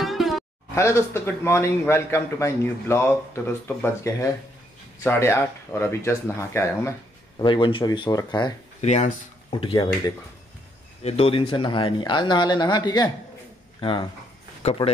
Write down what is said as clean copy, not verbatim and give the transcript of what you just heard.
Hello दोस्तों, good morning, welcome to my new blog. तो दोस्तों बज गए हैं 8:30 और अभी जस्ट नहा के आया हूँ मैं। तो भाई वंश अभी सो रखा है, रियांश उठ गया भाई। देखो ये 2 दिन से नहाया नहीं, आज नहा लेना। हाँ ठीक है, हाँ कपड़े।